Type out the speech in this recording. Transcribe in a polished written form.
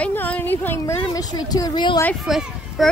Right now I'm going to be playing Murder Mystery 2 in real life with